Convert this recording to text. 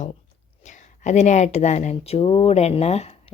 അതിനായിട്ട് ഞാൻ ചൂടെണ്ണ.